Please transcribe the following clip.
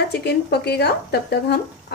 Chicken पकेगा तब तक हम।